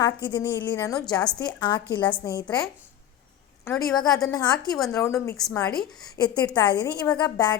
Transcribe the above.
ಹಾಕಿದ್ದೀನಿ ಇಲ್ಲಿ ನಾನು, ಜಾಸ್ತಿ ಹಾಕಿಲ್ಲ ಸ್ನೇಹಿತರೆ. ನೋಡಿ, ಇವಾಗ ಅದನ್ನು ಹಾಕಿ ಒಂದು ರೌಂಡು ಮಿಕ್ಸ್ ಮಾಡಿ ಎತ್ತಿಡ್ತಾ ಇದ್ದೀನಿ. ಇವಾಗ.